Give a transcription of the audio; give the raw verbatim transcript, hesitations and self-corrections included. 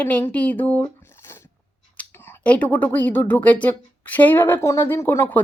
নেংটি ইঁদুর, এইটুকুটুকু ইঁদুর ঢুকেছে, সেইভাবে কোনো দিন কোনো ক্ষতি।